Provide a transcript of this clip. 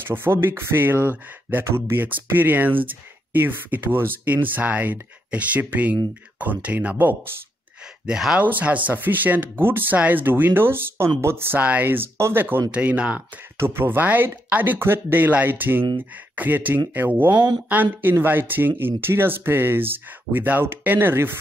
Claustrophobic feel that would be experienced if it was inside a shipping container box. The house has sufficient good-sized windows on both sides of the container to provide adequate daylighting, creating a warm and inviting interior space without any.